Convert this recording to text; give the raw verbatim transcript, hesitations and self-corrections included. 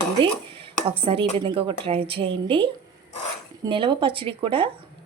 ఉంది. ఒకసారి ఈ విధంగా ఒక ట్రై చేయండి. నిలవ పచ్చడి కూడా.